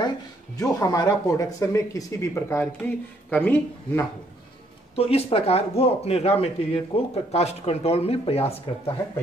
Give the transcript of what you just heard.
जो हमारा प्रोडक्शन में किसी भी प्रकार की कमी न हो। तो इस प्रकार वो अपने रॉ मटेरियल को कॉस्ट कंट्रोल में प्रयास करता है।